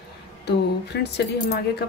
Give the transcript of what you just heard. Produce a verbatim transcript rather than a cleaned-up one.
तो फ्रेंड्स चलिए हम आगे का।